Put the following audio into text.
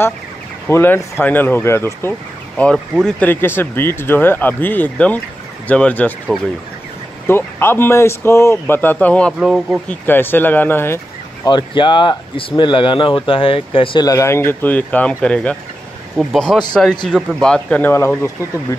Full and final हो गया दोस्तों, और पूरी तरीके से बीट जो है अभी एकदम ज़बरदस्त हो गई। तो अब मैं इसको बताता हूँ आप लोगों को कि कैसे लगाना है और क्या इसमें लगाना होता है, कैसे लगाएंगे तो ये काम करेगा। वो बहुत सारी चीज़ों पे बात करने वाला हूँ दोस्तों, तो वीडियो।